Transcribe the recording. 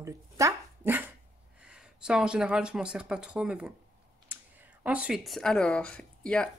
Le tas. Ça, en général, je m'en sers pas trop, mais bon. Ensuite, alors, il y a